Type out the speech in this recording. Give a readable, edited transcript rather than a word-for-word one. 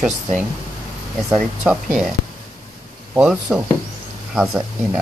Interesting is that the top here also has an inner.